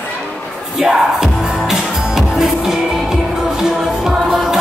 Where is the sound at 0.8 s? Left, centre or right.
Centre.